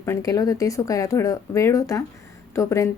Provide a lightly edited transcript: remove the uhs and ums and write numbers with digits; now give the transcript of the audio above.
पण केलं होतं, ते सुकायला थोडं वेळ होता तोपर्यंत.